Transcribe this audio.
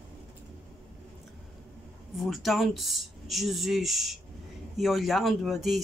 Voltando-se Jesus e olhando-a,